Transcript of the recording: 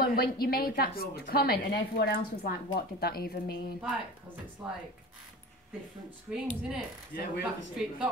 When you made that comment and everyone else was like, what did that even mean? Like, because it's like different screams, isn't it? Yeah, so we Backstreet.